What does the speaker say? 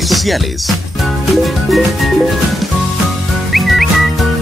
Sociales.